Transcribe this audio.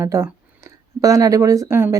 കേട്ടോ. അപ്പോൾ നല്ല അടിപൊളി.